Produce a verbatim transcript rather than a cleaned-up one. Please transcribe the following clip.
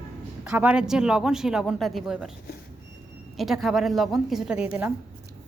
খাবারের যে লবণ, সেই লবণটা দিব এবার। এটা খাবারের লবণ কিছুটা দিয়ে দিলাম।